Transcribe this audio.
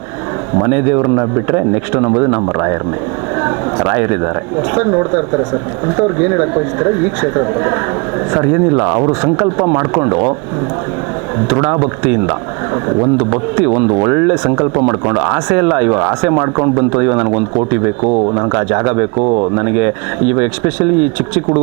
ಮನೆ ದೇವ್ರನ್ನ ಬಿಟ್ಟರೆ ನೆಕ್ಸ್ಟ್ ನಂಬೋದು ನಮ್ಮ ರಾಯರನ್ನೇ. ರಾಯರಿದ್ದಾರೆ. ಹೊಸ್ದಾಗಿ ನೋಡ್ತಾ ಇರ್ತಾರೆ ಸರ್, ಅಂಥವ್ರಿಗೆ ಏನು ಹೇಳಕ್ ಬಯಸ್ತಾರೆ ಈ ಕ್ಷೇತ್ರದ ಬಗ್ಗೆ? ಸರ್, ಏನಿಲ್ಲ, ಅವರು ಸಂಕಲ್ಪ ಮಾಡಿಕೊಂಡು ದೃಢ ಭಕ್ತಿಯಿಂದ ಒಂದು ಭಕ್ತಿ, ಒಂದು ಒಳ್ಳೆ ಸಂಕಲ್ಪ ಮಾಡಿಕೊಂಡು, ಆಸೆ ಎಲ್ಲ ಇವಾಗ ಆಸೆ ಮಾಡ್ಕೊಂಡು ಬಂತು, ಇವಾಗ ನನಗೊಂದು ಕೋಟಿ ಬೇಕು, ನನಗೆ ಆ ಜಾಗ ಬೇಕು, ನನಗೆ ಇವಾಗ ಎಕ್ಸ್ಪೆಷಲಿ ಚಿಕ್ಕ ಚಿಕ್ಕ ಹುಡುಗರು.